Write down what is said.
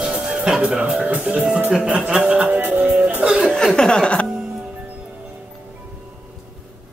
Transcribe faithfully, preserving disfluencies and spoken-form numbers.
I did that on purpose.